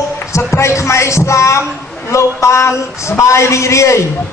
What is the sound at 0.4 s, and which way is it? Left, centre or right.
Music, left.